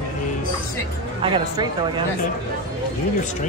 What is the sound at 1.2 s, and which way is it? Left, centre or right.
Speech, centre.